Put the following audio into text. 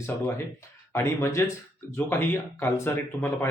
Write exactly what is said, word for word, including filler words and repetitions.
चालू आहे. आणि म्हणजेच जो काही कालचा रेट तुम्हाला पाहायला.